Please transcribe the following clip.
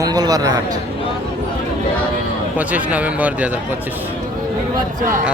মঙ্গলবারের হাট, 25 নভেম্বর 2025।